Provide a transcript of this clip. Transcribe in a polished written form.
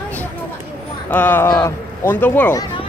on the world.